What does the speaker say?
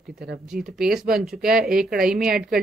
की तरफ। जी तो पेस्ट बन चुका है, एक कढ़ाई में ऐड कर।